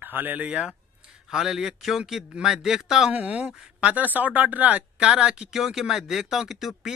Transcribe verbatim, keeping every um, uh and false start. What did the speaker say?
Hallelujah, hallelujah. क्योंकि मैं देखता हूँ, पतरस और डांट रहा, कह रहा कि क्योंकि मैं देखता हूँ कि तू।